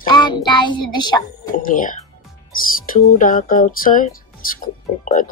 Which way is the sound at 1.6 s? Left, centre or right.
Left.